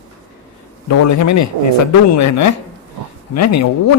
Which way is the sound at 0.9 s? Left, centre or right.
Left.